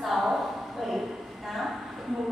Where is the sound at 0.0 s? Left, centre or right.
Centre.